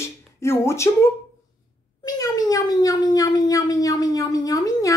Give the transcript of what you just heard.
E o último. Miau, miau, miau, miau, miau, miau, miau, miau, miau.